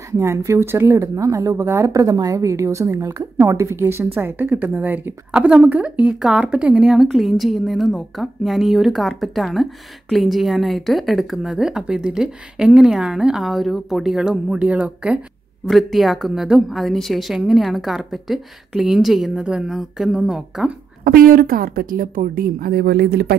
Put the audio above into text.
ഞാൻ ഫ്യൂച്ചറിലിടുന്ന നല്ല ഉപകാരപ്രദമായ വീഡിയോസ് നിങ്ങൾക്ക് നോട്ടിഫിക്കേഷൻസ് ആയിട്ട് കിട്ടുന്നതായിരിക്കും. അപ്പോൾ നമുക്ക് ഈ കാർപ്പറ്റ് എങ്ങനെയാണ് ക്ലീൻ ചെയ്യുന്നതെന്ന് നോക്കാം. ഞാൻ ഈ ഒരു കാർപ്പറ്റാണ് ക്ലീൻ ചെയ്യാനായിട്ട് എടുക്കുന്നത്. അപ്പോൾ ഇതിൽ എങ്ങനെയാണ് ആ ഒരു പൊടികളും മുടികളൊക്കെ വൃത്തിയാക്കുന്നതും അതിനുശേഷം എങ്ങനെയാണ് കാർപ്പറ്റ് ക്ലീൻ ചെയ്യുന്നതും എന്നൊക്കെ ഒന്ന് നോക്കാം. അപ്പോൾ ഈ ഒരു കാർപ്പറ്റിലെ പൊടിയും അതേപോലെ ഇതിൽ